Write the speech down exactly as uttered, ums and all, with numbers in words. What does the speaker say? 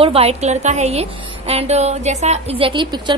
और white colour का है ये। एंड जैसा एग्जैक्टली पिक्चर।